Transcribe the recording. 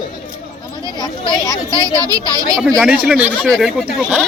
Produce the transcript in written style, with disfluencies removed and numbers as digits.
আমাদের একটাই দাবি, টাইমে। আপনি জানিয়েছিলেন এই বিষয়ে রেল কর্তৃপক্ষ?